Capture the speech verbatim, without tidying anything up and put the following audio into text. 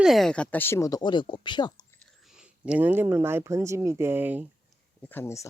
원래 갖다 심어도 오래 꽃 피어. 내년 되면 많이 번짐이 돼. 이렇게 하면서.